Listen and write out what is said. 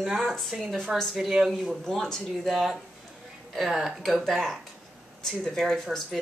Not seen the first video, you would want to do that. Go back to the very first video.